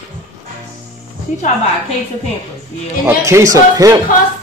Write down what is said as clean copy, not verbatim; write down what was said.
She try to buy a case of Pampers. Yeah. A case of Pampers.